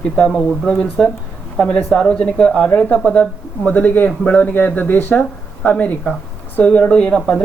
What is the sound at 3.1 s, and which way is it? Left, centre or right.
Speech, left.